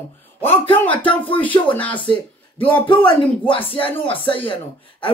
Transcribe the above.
Ɔnka w'atamfo nhwe wo nan ase. Deɛ ɔpɛ w'animguaseɛ ne ɔsɛeɛ no.